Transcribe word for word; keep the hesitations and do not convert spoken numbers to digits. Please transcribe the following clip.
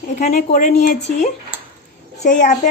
এখানে করে নিয়েছি, সেই আপেল।